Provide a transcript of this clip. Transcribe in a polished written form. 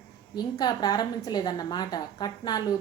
ఇంకా ప్రారంభించలేదన్నమాట. కట్నాలు.